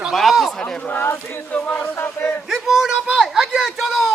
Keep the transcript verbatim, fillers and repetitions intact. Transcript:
রিপন আপা এগিয়ে চলো।